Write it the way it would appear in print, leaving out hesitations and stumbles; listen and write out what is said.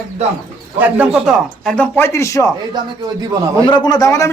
একদম। একদম কত? একদম 3500। এই দামে কেউ দিব না ভাই। বন্ধুরা, কোনো দামাদামি।